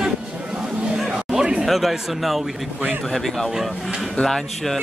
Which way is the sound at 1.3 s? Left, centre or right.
Centre.